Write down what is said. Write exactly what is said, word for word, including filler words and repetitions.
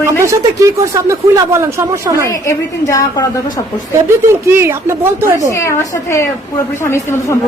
আপনার সাথে কি করছে আপনি খুইলা বলেন, সমস্যা নাই। মানে এভরিথিং যা করার দরকার সব করছে। এভরিথিং কি আপনি বলতে হইব। সে আমার সাথে পুরোপুরি স্বামী স্ত্রীর মতো সম্পর্ক।